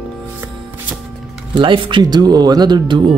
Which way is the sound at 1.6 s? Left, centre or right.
Right.